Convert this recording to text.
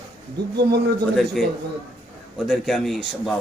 দ্রব্যমূল্যের জন্য ওদেরকে আমি।